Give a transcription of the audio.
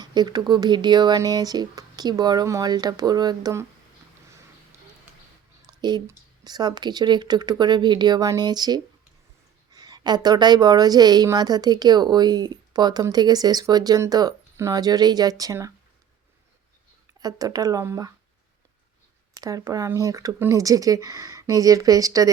একটুকু ভিডিও বানিয়েছি। কি বড় মলটা পুরো একদম। এই সব কিছুর একটু একটু করে ভিডিও বানিয়েছি। এতটাই বড় যে এই মাথা থেকে ওই প্রথম থেকে শেষ পর্যন্ত নজরেই যাচ্ছে না, এতটা লম্বা। তারপর আমি একটুকু নিজেকে, নিজের ফেসটা।